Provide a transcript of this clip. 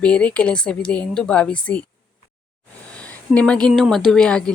ಬೇರೆ ಕೆಲಸವಿದೆ ಎಂದು ಭಾವಿಸಿ. ನಿಮಗಿನ್ನೂ ಮದುವೆ ಆಗಿಲ್ಲ.